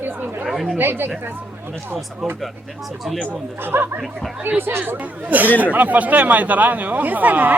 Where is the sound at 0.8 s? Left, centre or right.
Right.